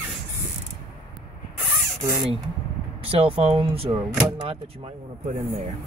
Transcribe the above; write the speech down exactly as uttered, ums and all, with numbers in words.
For any cell phones or whatnot that you might want to put in there.